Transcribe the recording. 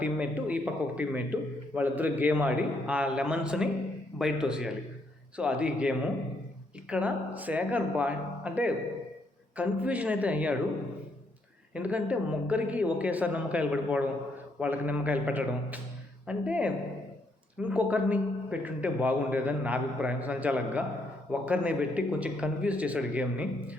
Teammate, ఈ పక్క ఒక టీమ్మేట్, వాళ్ళిద్దరు గేమ్ ఆడి ఆ లెమన్స్ని బయట తోసేయాలి. సో అది గేము. ఇక్కడ శేఖర్ అంటే కన్ఫ్యూజన్ అయితే అయ్యాడు. ఎందుకంటే ముగ్గురికి ఒకేసారి నిమ్మకాయలు పడిపోవడం, వాళ్ళకి నిమ్మకాయలు పెట్టడం అంటే ఇంకొకరిని పెట్టుంటే బాగుండేదని నా అభిప్రాయం. సంచాలకుగా ఒక్కరిని పెట్టి కొంచెం కన్ఫ్యూజ్ చేశాడు గేమ్ని.